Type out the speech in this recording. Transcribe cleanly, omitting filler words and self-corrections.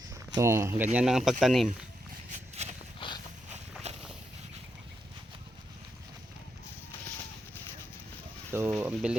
So, ganyan lang ang pagtanim. So, ang bilis.